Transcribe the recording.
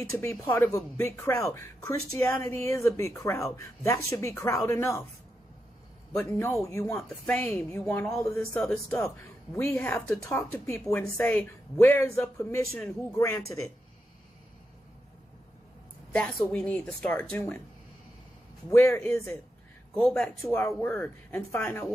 To be part of a big crowd. Christianity is a big crowd. That should be crowd enough. But no, you want the fame. You want all of this other stuff. We have to talk to people and say, where's the permission and who granted it? That's what we need to start doing. Where is it? Go back to our word and find out.